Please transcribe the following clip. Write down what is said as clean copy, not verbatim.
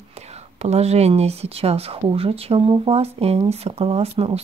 Положение сейчас хуже, чем у вас, и они согласны.